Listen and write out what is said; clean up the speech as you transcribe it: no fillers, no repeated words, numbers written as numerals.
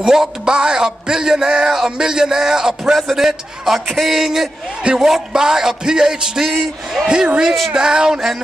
Walked by a billionaire, a millionaire, a president, a king. He walked by a PhD. He reached down and